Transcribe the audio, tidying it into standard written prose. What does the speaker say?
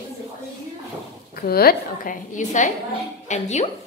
Good. Okay. You say? And you?